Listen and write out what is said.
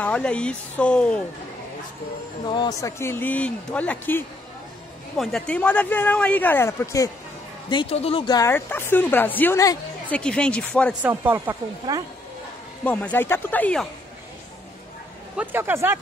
Olha isso. Nossa, que lindo. Olha aqui. Bom, ainda tem moda verão aí, galera, porque nem todo lugar tá frio no Brasil, né? Você que vem de fora de São Paulo pra comprar. Bom, mas aí tá tudo aí, ó. Quanto que é o casaco?